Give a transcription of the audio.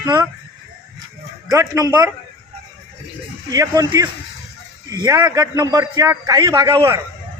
गट नंबर 29 ह्या गट नंबरच्या काही भागावर.